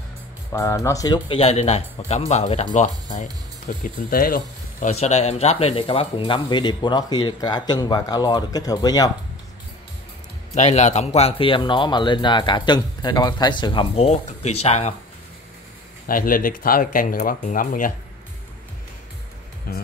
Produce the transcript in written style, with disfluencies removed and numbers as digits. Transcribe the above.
Và nó sẽ đút cái dây lên này và cắm vào cái trạm loa. Đấy, cực kỳ tinh tế luôn. Rồi sau đây em ráp lên để các bác cùng ngắm vẻ đẹp của nó khi cả chân và cả loa được kết hợp với nhau. Đây là tổng quan khi em nó mà lên cả chân, các bác thấy sự hầm hố cực kỳ sang không? Đây, lên đây tháo cái căng để các bác cùng ngắm luôn nha.